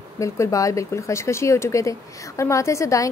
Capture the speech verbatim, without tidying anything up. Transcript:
बिल्कुल बाल बिल्कुल खशखशी हो चुके थे और माथे से दाएं।